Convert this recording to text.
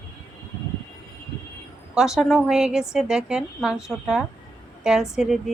কষানো হয়ে গেছে, দেখেন মাংসটা তেল ছেড়ে দিয়ে।